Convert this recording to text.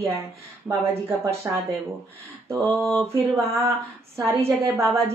है, बाबा जी का प्रसाद है वो। तो फिर वहाँ सारी जगह बाबा जी।